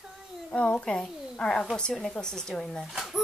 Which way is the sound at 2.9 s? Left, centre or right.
Centre.